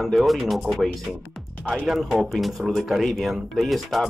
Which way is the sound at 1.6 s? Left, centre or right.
Centre.